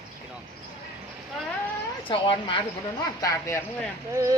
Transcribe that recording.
พี่น้อง สะออนหมาถึงมันนอนตากแดดมั้งเลย เอ